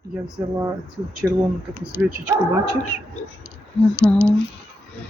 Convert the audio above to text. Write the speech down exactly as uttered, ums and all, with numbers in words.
Я взяла цю червону таку свічечку, бачиш? Угу.